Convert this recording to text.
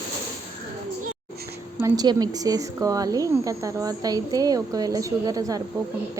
మంచిగా మిక్స్ చేసుకోవాలి. ఇంకా తర్వాత అయితే ఒకవేళ షుగర్ సరిపోకుంటే.